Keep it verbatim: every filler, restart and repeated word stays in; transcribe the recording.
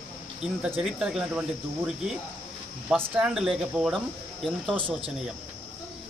ఇంత చరిత్ర కలిగినటువంటి దువ్వూరికి బస్టాండ్ లేకపోవడం ఎంతో శోచనీయం.